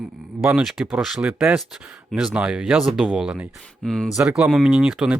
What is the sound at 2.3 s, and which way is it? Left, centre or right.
Speech, right.